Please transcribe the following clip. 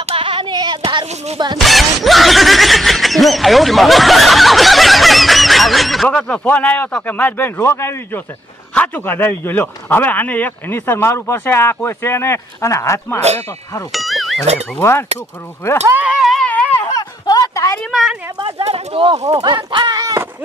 બાને દારૂનું બંધ. ભગત નો ફોન આવ્યો હતો કે મારી બેન રોગ આવી ગયો છે. સાચું કાઢ આવી ગયો. લ્યો, હવે આને એક અનિસર મારવું પડશે. આ કોઈ છે ને અને હાથમાં આવે તો સારું. અરે ભગવાન, શું કરવું હે? તારી માને બજાર. ઓહો.